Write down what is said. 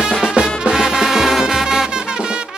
(no speech)